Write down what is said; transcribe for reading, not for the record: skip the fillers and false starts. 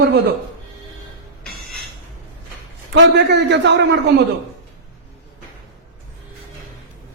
ಬರ್ಬೋದು. ಅವ್ರು ಬೇಕಾದ ಕೆಲಸ ಅವರೇ ಮಾಡ್ಕೊಬೋದು.